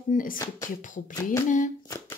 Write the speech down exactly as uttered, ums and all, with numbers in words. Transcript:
Es gibt hier Probleme.